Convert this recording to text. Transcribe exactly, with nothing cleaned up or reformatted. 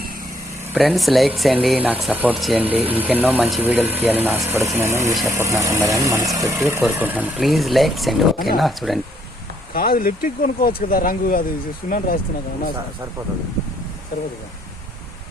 Friends, like చేయండి, నాకు support చేయండి. ఇంకెన్నో మంచి వీడియోలు తీయాలని ఆశపడుతున్నాను. మీ సపోర్ట్ నాకు ఉండాలని మనస్ఫూర్తిగా కోరుకుంటున్నాను. ప్లీజ్ లైక్ చేయండి, ఓకేనా? చూడండి. కాదు, లిప్టిక్ కొనుక్కోవచ్చు కదా, రంగు అది సున్నాను రాస్తున్నా కదా. సరిపోతుంది. సరిపోతుందా?